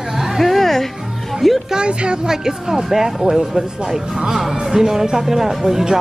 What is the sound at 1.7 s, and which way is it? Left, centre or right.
Speech, right.